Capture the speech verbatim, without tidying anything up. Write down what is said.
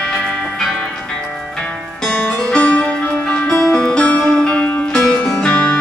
(no speech)